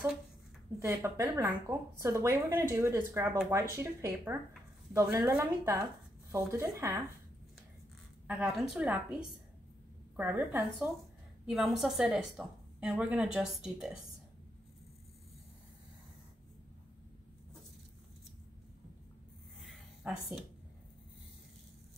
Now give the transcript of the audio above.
De papel blanco. So the way we're going to do it is grab a white sheet of paper, dóblenlo a la mitad, fold it in half, agarren su lápiz, grab your pencil, y vamos a hacer esto. And we're going to just do this. Así.